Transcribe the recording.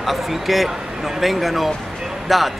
Affinché non vengano dati.